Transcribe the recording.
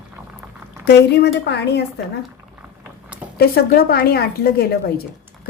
कैरीमध्ये पाणी असतं ना, ते सगळं पाणी आटलं गेलं पाहिजे.